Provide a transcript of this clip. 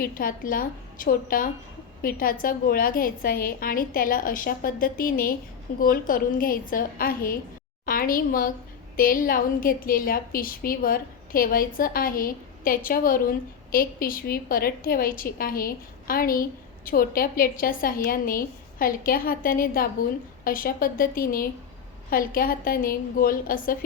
पिठातला छोटा पिठाचा गोळा घ्यायचा आहे आणि त्याला अशा पद्धतीने गोल करून घ्यायचं आहे आणि मग तेल लावून घेतलेल्या पिशवीवर ठेवायचं आहे. त्याच्यावरून एक पिशवी परत ठेवायची आहे आणि छोट्या प्लेटच्या साहाय्याने हलक्या हाताने दाबून अशा पद्धतीने हलक्या हाताने गोल असं.